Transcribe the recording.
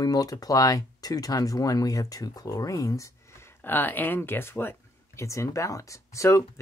We multiply 2 times 1, we have 2 chlorines. And guess what? It's in balance. So